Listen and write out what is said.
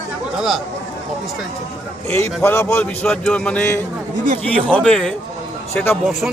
দাদা, এই ফলাফল বিসর্জন মানে কি হবে সেটা বসন্ত।